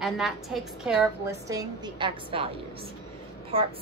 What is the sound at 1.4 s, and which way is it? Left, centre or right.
A woman's voice, centre.